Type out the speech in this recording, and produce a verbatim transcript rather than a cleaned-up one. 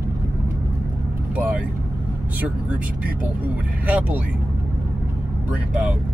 by certain groups of people who would happily bring about